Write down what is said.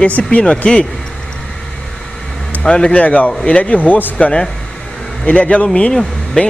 Esse pino aqui, olha que legal, ele é de rosca, né? Ele é de alumínio, bem